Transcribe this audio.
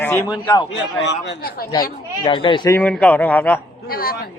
49,000 อยากได้49,000นะครับเนาะ